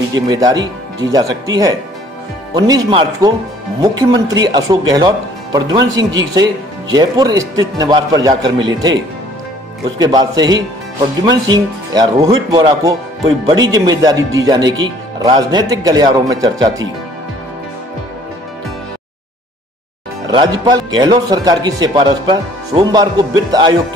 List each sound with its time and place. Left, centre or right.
0.1 s speech: centre
9.9 s speech: centre
20.2 s speech: centre